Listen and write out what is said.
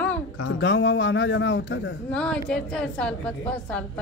तो गाँव वाँव आना जाना होता था? नहीं, 4-4 साल, 5-5 साल।